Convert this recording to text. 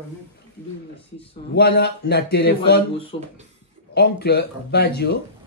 Wana na téléphone oncle Badio.